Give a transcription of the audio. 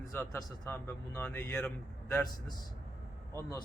Atarsınız, tamam ben bu naneyi yerim dersiniz. Ondan